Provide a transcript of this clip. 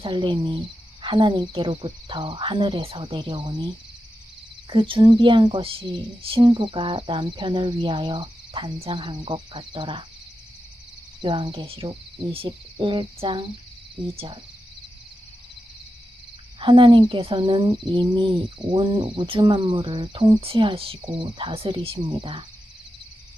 예루살렘이 하나님께로부터 하늘에서 내려오니 그 준비한 것이 신부가 남편을 위하여 단장한 것 같더라. 요한계시록 21장 2절. 하나님께서는 이미 온 우주 만물을 통치하시고 다스리십니다.